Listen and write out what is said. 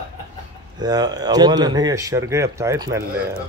اولا هي الشرقية بتاعتنا.